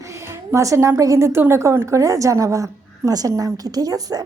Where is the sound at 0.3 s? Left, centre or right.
Right.